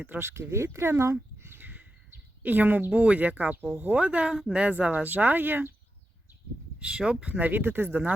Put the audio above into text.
Трошки вітряно, і йому будь-яка погода не заважає, щоб навідатись до нас.